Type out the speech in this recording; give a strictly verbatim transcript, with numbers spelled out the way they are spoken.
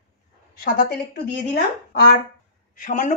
সাদা তেল একটু দিয়ে দিলাম, আর সামান্য।